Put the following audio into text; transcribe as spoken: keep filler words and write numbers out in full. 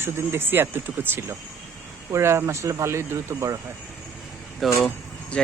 দিন দেখছি এতটুকু ছিল। ওরা আসলে ভালোই দ্রুত বড় হয়। তো।